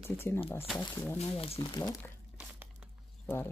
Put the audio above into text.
Tietie na basaki wana ya ziploc. Voilà.